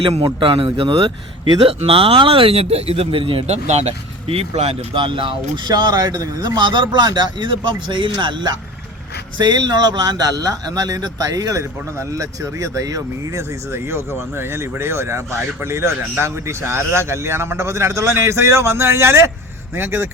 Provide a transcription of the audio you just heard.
മുട്ടാണ് നിൽക്കുന്നത്. ഇത് നാളെ കഴിഞ്ഞിട്ട് ഇതും വിരിഞ്ഞ് കിട്ടും. ദാണ്ടെ ഈ പ്ലാന്റും നല്ല ഉഷാറായിട്ട് നിൽക്കുന്നത്. ഇത് മദർ പ്ലാന്റാണ്. ഇതിപ്പം സെയിലിനല്ല, സെയിലിനുള്ള പ്ലാന്റ് അല്ല. എന്നാൽ ഇതിന്റെ തൈകൾ ഇരിപ്പുണ്ട്. നല്ല ചെറിയ തൈയോ മീഡിയം സൈസ് തൈയോ ഒക്കെ വന്നു കഴിഞ്ഞാൽ ഇവിടെയോ പാരിപ്പള്ളിയിലോ രണ്ടാംകുറ്റി ശാരദ കല്യാണ മണ്ഡപത്തിനടുത്തുള്ള നഴ്സറിയിലോ വന്നു കഴിഞ്ഞാൽ നിങ്ങൾക്കിത്.